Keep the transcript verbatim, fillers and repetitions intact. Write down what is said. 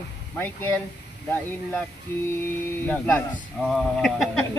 Michael Dain Lucky Vlogs. Oh.